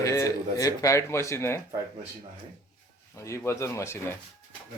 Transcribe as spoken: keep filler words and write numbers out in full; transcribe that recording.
हे हे fat machine आहे. फॅट मशीन आहे. ही वजन मशीन आहे.